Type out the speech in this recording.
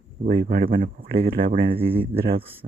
ભાઈ ભાણીબાને ભૂખ લાગી એટલે આપણે એને દીધી દ્રાક્ષ.